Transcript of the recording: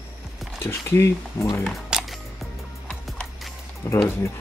Тяжкий, має різні.